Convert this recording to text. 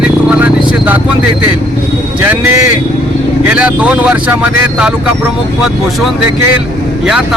तुम्हाला निश्चित दाखवून देतील, ज्यांनी गेल्या 2 वर्षामध्ये तालुका प्रमुख पद भूषवून देखील या.